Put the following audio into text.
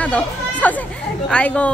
더. 선생, 아이고.